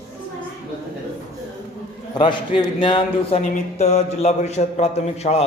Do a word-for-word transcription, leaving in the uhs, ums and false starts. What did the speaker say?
राष्ट्रीय विज्ञान दिवसानिमित्त जिल्हा परिषद प्राथमिक शाळा.